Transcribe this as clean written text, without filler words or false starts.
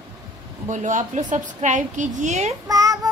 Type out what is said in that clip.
बोलो आप लोग सब्सक्राइब कीजिए।